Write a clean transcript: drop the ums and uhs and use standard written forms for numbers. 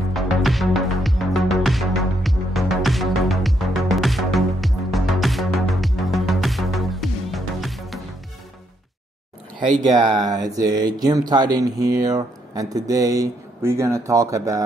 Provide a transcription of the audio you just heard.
Hey guys, Jim Titan here, and today we're gonna talk about